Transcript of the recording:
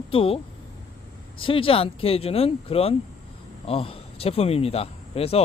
또 슬지 않게 해주는 그런 제품입니다. 그래서.